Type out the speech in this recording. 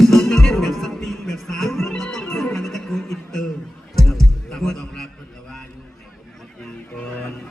เราจะเล่นแบบสตริงแบบสากลเราต้องคู่กันเราจะโกอินเตอร์ ต้องรับเพิ่นก็ว่าอยู่ให้ผมหัดยางก่อน